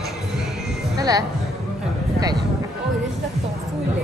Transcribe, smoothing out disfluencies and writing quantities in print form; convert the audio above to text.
അല്ലേ? കഴിഞ്ഞു.